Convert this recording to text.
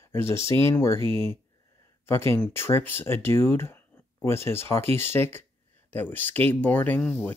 There's a scene where he fucking trips a dude with his hockey stick that was skateboarding,